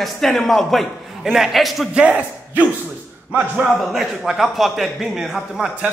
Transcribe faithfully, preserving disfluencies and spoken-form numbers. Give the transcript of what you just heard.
that stand in my way. And that extra gas, useless. My drive electric like I parked that Beamer and hopped in my Tesla.